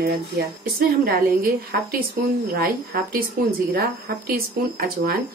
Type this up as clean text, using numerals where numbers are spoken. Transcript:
रख दिया। इसमें हम डालेंगे हाफ टी स्पून राई, हाफ टी स्पून जीरा, हाफ टी स्पून अजवाइन।